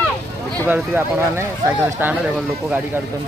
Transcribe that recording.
ଦେଖିପାରୁଥିବେ ଆପଣମାନେ cycle stand. ଦେଖ, ଲୋକ ଗାଡ଼ି କାଢୁଛନ୍ତି।